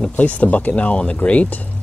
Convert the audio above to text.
Going to place the bucket now on the grate.